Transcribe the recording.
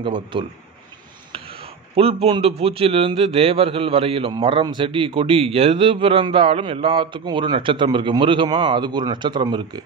சங்கமத்துள். புல் பூண்டு பூச்சியிலிருந்து தேவர்கள் வரையிலும் மரம் செடி கொடி எது பிறந்தாலும் எல்லாத்துக்கும் ஒரு நட்சத்திரம் இருக்குது. மிருகமா அதுக்கு ஒரு நட்சத்திரம் இருக்குது.